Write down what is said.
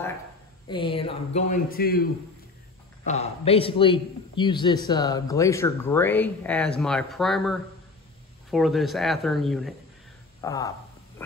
And I'm going to basically use this Glacier Gray as my primer for this Athearn unit.